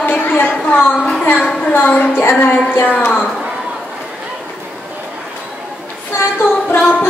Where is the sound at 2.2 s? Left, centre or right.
Left.